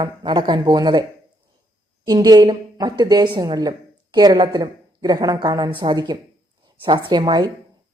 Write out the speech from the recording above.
നടക്കാൻ പോകുന്നത്. ഇന്ത്യയിലും മറ്റ് ദേശങ്ങളിലും കേരളത്തിലും ഗ്രഹണം കാണാൻ സാധിക്കും. ശാസ്ത്രീയമായി.